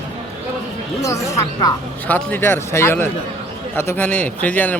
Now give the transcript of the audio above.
দুধ আছে 7টা। 7 লিটার সাইওয়ালের এতখানি ফ্রিজিয়ানের।